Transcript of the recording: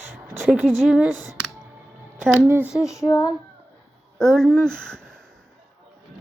Çekicimiz kendisi şu an ölmüş.